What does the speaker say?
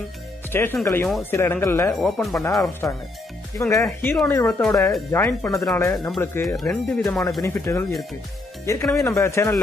ஸ்டேஷன்களையும் சில இடங்களில் ஓப்பன் பண்ண ஆரம்பிச்சிட்டாங்க. இவங்க ஹீரோ நிறுவனத்தோட ஜாயின் பண்ணதுனால நம்மளுக்கு ரெண்டு விதமான பெனிஃபிட்டுகள் இருக்குது. ஏற்கனவே நம்ம சேனலில்.